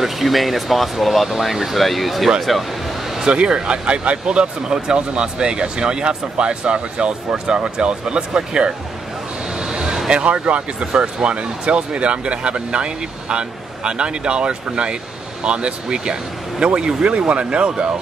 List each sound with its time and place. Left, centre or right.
0.0 s speech: centre
3.3 s speech: right
9.6 s vehicle: centre
10.2 s speech: right